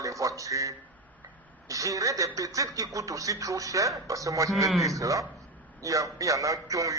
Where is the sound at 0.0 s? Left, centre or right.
Right.